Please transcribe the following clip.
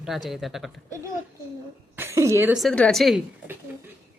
Draw చేయి అట్టకట్ట. ఇది వచ్చింది. ఏది వస్తుంది డ్రా చేయి.